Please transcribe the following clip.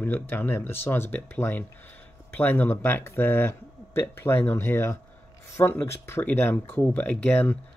When you look down there, but the side's a bit plain. Plain on the back there, bit plain on here. Front looks pretty damn cool, but again,